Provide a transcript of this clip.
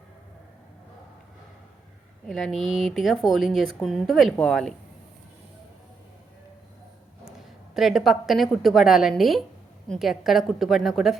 ఇలా నీట్గా ఫోల్డింగ్ చేసుకుంటూ వెళ్ళిపోవాలి. థ్రెడ్ పక్కనే కుట్టుపడాలండి, ఇంకెక్కడ కుట్టుపడినా కూడా.